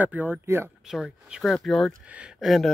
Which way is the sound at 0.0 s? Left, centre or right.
Centre.